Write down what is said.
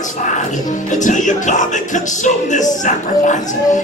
Until you come and consume this sacrifice.